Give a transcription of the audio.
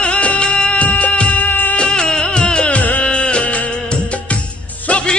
সবই।